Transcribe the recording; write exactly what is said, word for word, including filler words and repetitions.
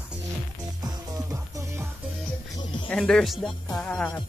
And there's the cat.